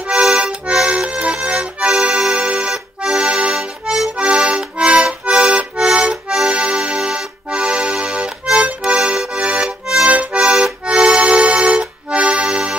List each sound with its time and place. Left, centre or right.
0.0 s accordion: centre
2.3 s music: right
2.7 s accordion: centre
6.5 s music: right
8.5 s accordion: right
10.0 s music: right
10.4 s accordion: centre